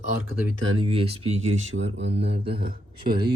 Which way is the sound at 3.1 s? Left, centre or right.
Centre.